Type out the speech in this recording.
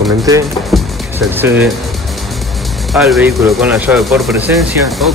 Comenté, se accede al vehículo con la llave por presencia o